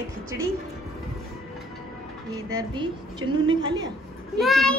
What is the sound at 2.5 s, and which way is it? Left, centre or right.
A woman's voice, centre.